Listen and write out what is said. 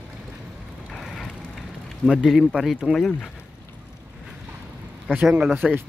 Madilim pa rito ngayon. Kasi ang alas 6.